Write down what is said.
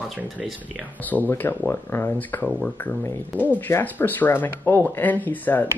Sponsoring today's video. So look at what Ryan's co-worker made. A little Jasper ceramic. Oh, and he said,